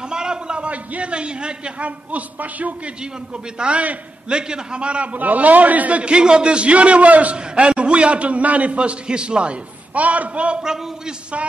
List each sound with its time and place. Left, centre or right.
0.1 s a sound: centre
0.7 s a man's voice: right
6.1 s a man's voice: right